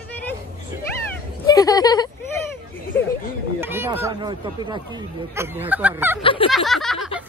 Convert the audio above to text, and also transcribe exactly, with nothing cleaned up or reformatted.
Minä sanoin, että pidä kiinni, että minä karkaan.